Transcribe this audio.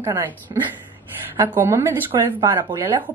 Κανάκι. Ακόμα με δυσκολεύει πάρα πολύ, αλλά έχω